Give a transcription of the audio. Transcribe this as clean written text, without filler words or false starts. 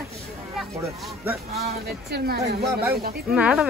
Madam.